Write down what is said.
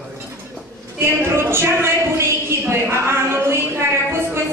Pentru cea mai bună echipă a anului, care a fost